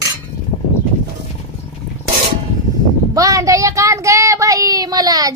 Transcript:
भांड एक आण गे बाई मला.